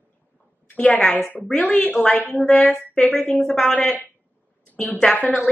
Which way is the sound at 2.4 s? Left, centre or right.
Centre.